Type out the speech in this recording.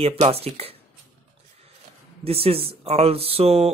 Plastic. This is also